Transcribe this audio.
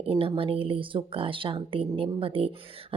ಇನ್ನು ಮನೆಯಲ್ಲಿ ಸುಖ, ಶಾಂತಿ, ನೆಮ್ಮದಿ.